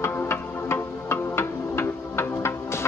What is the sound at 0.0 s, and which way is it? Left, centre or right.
Music, left.